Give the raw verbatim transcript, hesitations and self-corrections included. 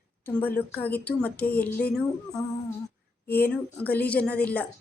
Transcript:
ತುಂಬ ಲುಕ್ ಆಗಿತ್ತು ಮತ್ತು ಎಲ್ಲಿಯೂ ಏನು ಗಲೀಜು ಅನ್ನೋದಿಲ್ಲ.